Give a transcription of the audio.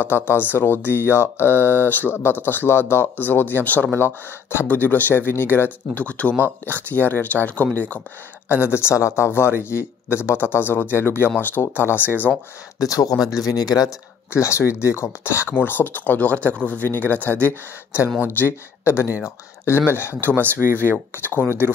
بطاطا زروديه، بطاطا شلاضه، زروديه مشرمله، تحبوا ديروا شوية فينيغرات، نتوما الاختيار يرجع لكم. أنا درت سلطة variée، درت بطاطا زروديه، لوبيا ماشطو تاع la saison، درت فوقهم هاد الفينيغرات. تلحسوا يديكم، تحكموا الخبز، تقعدوا غير تاكلوا في الفينيغرات هادي tellement تجي بنينه. الملح نتوما suivez كي تكونوا ديروا.